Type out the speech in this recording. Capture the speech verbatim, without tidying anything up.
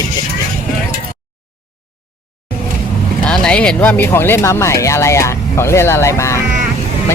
อ่าไหนเห็นว่ามีของเล่นมาใหม่อะไรอ่ะ ของเล่นอะไรมา